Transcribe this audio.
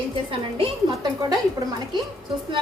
ఏం చేశానండి మొత్తం కూడా ఇప్పుడు మనకి చూస్తున్నారు.